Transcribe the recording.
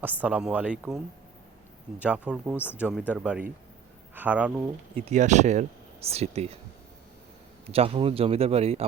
আসসালামু আলাইকুম। জাফরগঞ্জ জমিদার বাড়ি হারানো ইতিহাসের স্মৃতি। জাফরগঞ্জ জমিদার বাড়ি।